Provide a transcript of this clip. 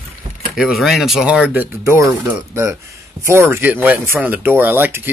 It was raining so hard that the floor was getting wet in front of the door. I like to keep